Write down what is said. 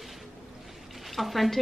Authentic.